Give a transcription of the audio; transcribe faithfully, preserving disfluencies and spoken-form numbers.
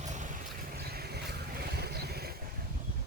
(no speech)